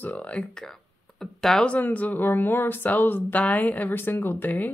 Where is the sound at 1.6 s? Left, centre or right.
Left.